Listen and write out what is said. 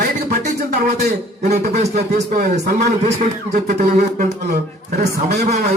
బయటకు పట్టించిన తర్వాతే నేను ఎట్టి పరిస్థితుల్లో సన్మానం తీసుకుంటానని చెప్పి తెలియజేసుకుంటాను. సరే, సమయభావం.